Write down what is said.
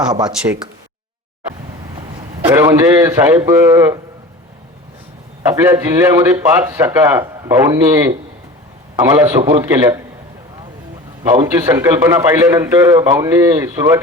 शाहबाद शेख. खरं म्हणजे साहेब, आपल्या जिल्ह्यामध्ये 5 शाखा भाऊंनी आम्हाला सुपूर्द केल्यात. भाऊंची संकल्पना पाहिल्यानंतर भाऊंनी सुरुवात.